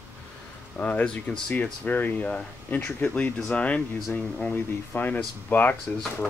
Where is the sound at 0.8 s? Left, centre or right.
Centre.